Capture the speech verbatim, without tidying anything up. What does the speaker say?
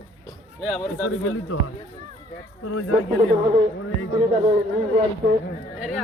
ব্যক্তিগতভাবে তিনি তাদের নিজ দায়িত্বে।